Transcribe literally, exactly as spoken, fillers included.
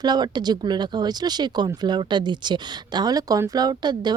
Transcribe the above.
কর্নফ্লাওয়ারটা যে গুলে রাখা হয়েছিল সেই কর্নফ্লাওয়ারটা দিচ্ছে। তাহলে কর্নফ্লাওয়ারটা দেওয়া।